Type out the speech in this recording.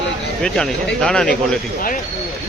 વેચાણી છે. ધાણાની ક્વોલિટી.